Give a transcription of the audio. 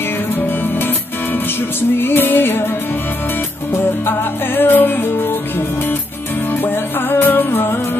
You trips me up when I am walking, when I'm running.